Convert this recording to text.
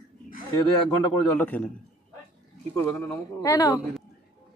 খেয়ে দিয়ে 1 ঘন্টা পরে জলটা খেয়ে নেবে। কি করবো এখানে? নমো করবো। কেন?